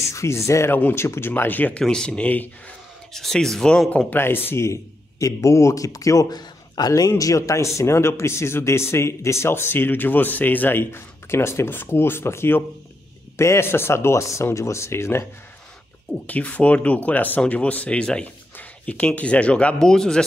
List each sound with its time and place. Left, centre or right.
0.0 s a man's voice: left
1.8 s speech: centre
3.1 s speech: centre
4.1 s a man's voice: left
7.1 s speech: left
16.3 s speech: centre